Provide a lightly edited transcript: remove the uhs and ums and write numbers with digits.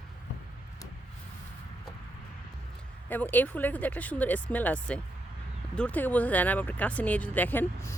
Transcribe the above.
এবং এই ফুলের কিন্তু একটা সুন্দর স্মেল আছে, দূর থেকে বোঝা যায় না, আপনি কাছে নিয়ে যদি দেখেন।